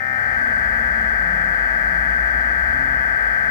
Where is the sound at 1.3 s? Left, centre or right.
Left.